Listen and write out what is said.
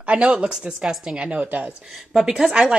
I know it looks disgusting. I know it does. But because I like